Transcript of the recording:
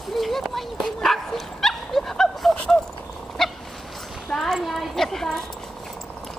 Привет, маленький мальчик. Таня, иди сюда.